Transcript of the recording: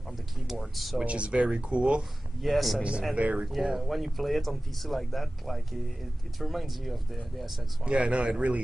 keyboard. So which is very cool. Yes, and very cool. Yeah, when you play it on PC like that, like it reminds you of the SX1. Yeah, no, it really